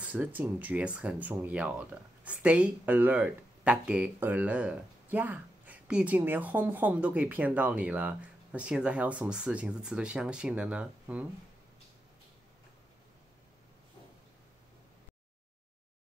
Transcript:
持警觉是很重要的。Stay alert，大家 alert 呀！毕竟连 home home 都可以骗到你了，那现在还有什么事情是值得相信的呢？嗯？